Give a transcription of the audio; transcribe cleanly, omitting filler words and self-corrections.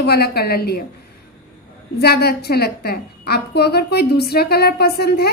वाला कलर लिया, ज़्यादा अच्छा लगता है। आपको अगर कोई दूसरा कलर पसंद है।